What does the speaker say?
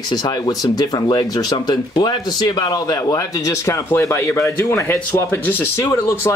His height with some different legs or something. We'll have to see about all that. We'll have to just kind of play it by ear, but I do want to head swap it just to see what it looks like.